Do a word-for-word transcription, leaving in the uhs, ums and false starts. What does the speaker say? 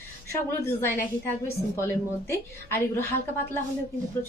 সবগুলো ডিজাইন একই থাকবে সিম্পলের মধ্যে। আর এগুলো হালকা পাতলা হলেও কিন্তু প্রচুর।